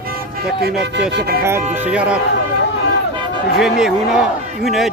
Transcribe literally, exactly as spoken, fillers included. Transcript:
ساكنة سوق الحد والسيارات، الجميع هنا ينادي.